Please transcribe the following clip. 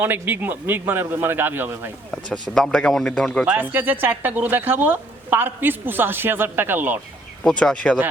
অনেক big big মানের মানে গাভী হবে ভাই। আচ্ছা আচ্ছা, দামটা কেমন নির্ধারণ করেছেন? আজকে যে চারটা গরু দেখাবো পার পিস 85,000 টাকার লট। 85,000।